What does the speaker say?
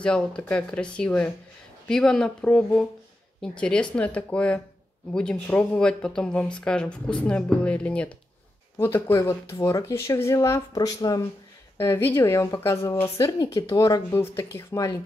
Взяла вот такое красивое пиво на пробу. Интересное такое. Будем пробовать, потом вам скажем, вкусное было или нет. Вот такой вот творог еще взяла. В прошлом видео я вам показывала сырники. Творог был в таких маленьких.